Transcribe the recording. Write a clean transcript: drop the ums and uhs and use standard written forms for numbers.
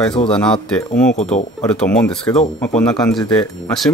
えそうだなって思うことあると思うんですけど、こんな感じで、趣